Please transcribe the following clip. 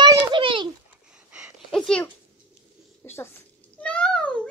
Emergency meeting. It's you. You're sus. No!